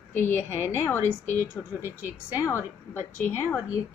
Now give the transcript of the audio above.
कि ये हैन है और इसके जो छोटे छोटे चिक्स हैं और बच्चे हैं और ये।